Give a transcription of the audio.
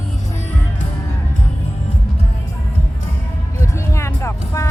อยู่ที่งานดอกฝ้